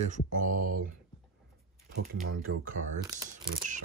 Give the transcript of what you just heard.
If all Pokemon Go cards, which